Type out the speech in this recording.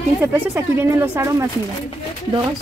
15 pesos, aquí vienen los aromas, mira. 2,